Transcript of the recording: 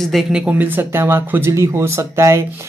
देखने को मिल सकता है, वहाँ खुजली हो सकता है।